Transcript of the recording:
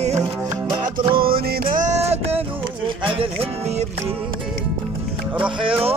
ما عطروني ما قالوا أنا الهم يبكي روحي.